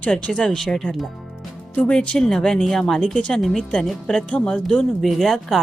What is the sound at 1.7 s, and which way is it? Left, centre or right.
A woman's voice, left.